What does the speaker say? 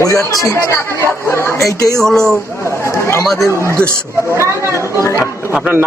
বোঝাচ্ছি। এইটাই হলো আমাদের উদ্দেশ্য। আপনার নাম?